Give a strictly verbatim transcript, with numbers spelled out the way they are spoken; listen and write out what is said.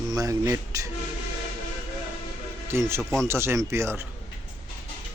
Magnet তিনশো পঞ্চাশ ampere.